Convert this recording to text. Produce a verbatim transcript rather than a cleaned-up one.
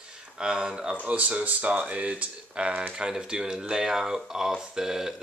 And I've also started uh, kind of doing a layout of the,